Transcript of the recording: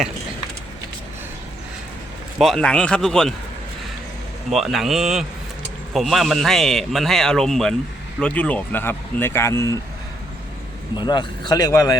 เบาะหนังครับทุกคน เบาะหนัง ผมว่ามันให้อารมณ์เหมือนรถยุโรปนะครับ ในการ เหมือนว่าเขาเรียกว่าอะไร